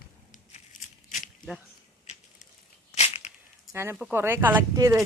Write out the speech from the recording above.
ഇതാ ഞാനിപ്പോൾ കുറേ കളക്ട് ചെയ്ത്.